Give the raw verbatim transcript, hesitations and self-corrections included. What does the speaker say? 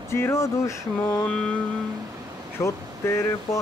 চিরদুশ্মন। সত্যের।